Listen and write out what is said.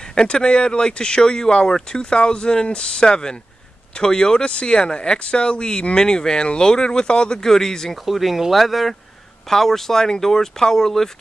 And today I'd like to show you our 2007 Toyota Sienna XLE minivan loaded with all the goodies, including leather, power sliding doors, power lift.